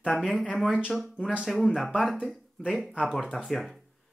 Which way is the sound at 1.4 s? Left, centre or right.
Centre.